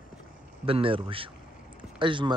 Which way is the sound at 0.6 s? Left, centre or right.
Centre.